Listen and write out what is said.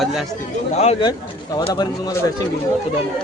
वाजले असतील. 10 वाजले, 10:15पर्यंत तुम्हाला दर्शन घेऊन जातो.